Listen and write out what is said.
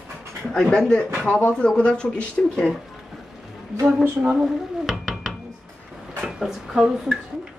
Ay, ben de kahvaltıda o kadar çok içtim ki. Zaten şunu alabilir miyim? Azıcık kavrulsun.